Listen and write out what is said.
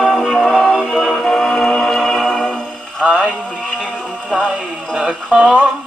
Heimlich still und leise komm.